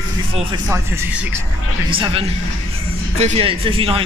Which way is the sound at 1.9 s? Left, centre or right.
Centre.